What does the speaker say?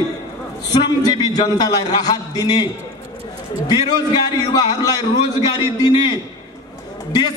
श्रमजीवी जनतालाई राहत दिने, बेरोजगार युवाहरूलाई रोजगारी दिने, देश।